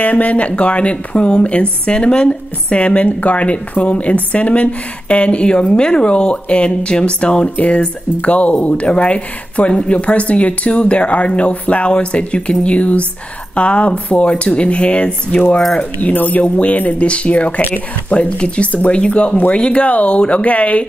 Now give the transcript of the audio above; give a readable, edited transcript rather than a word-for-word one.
Salmon, garnet, prune, and cinnamon. Salmon, garnet, prune, and cinnamon. And your mineral and gemstone is gold. All right. For your personal year 2, there are no flowers that you can use for to enhance your, you know, your win in this year. Okay. But get you some where you go, where you gold. Okay.